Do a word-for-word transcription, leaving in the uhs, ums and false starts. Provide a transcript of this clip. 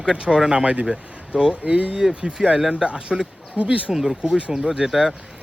Phuket শহরে নামাই দিবে। তো এই ফিফি আইল্যান্ডটা আসলে খুবই সুন্দর, খুবই সুন্দর, যেটা।